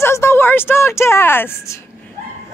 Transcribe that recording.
This is the worst dog test.